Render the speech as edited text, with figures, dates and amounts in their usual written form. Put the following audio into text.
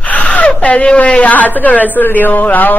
Anyway 呀，这个人是刘，然后。